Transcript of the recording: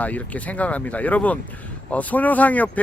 이렇게 생각합니다. 여러분, 소녀상협회.